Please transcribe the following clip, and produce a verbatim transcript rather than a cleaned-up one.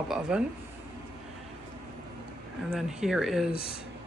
Oven. And then here is